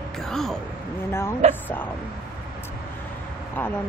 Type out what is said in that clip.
go, you know? So I don't